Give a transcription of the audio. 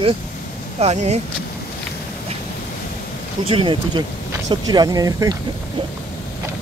아니, 두 줄이네, 두 줄. 석 줄이 아니네요.